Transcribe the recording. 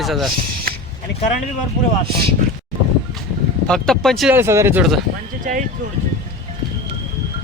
हजार. आणि करंट बी भरपूर आहे वाजता. फक्त 45,000 आहे जोडचं. 45 जोडचे.